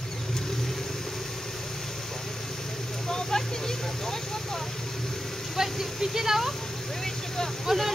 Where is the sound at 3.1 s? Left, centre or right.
Centre.